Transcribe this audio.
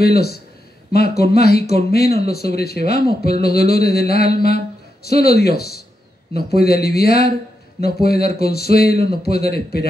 Con más y con menos los sobrellevamos, pero los dolores del alma, solo Dios nos puede aliviar, nos puede dar consuelo, nos puede dar esperanza.